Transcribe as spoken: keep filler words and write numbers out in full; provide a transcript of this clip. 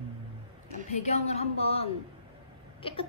배경을 한번 깨끗.